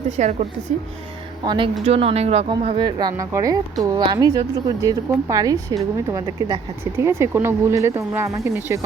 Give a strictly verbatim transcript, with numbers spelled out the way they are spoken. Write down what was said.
Share করতেছি। অনেকজন অনেক রকমভাবে রান্না করে, তো আমি যতটুকু যেরকম পারি সেরকমই তোমাদেরকে দেখাচ্ছি, ঠিক আছে? কোনো ভুল হলে তোমরা আমাকে নিশ্চয়ই।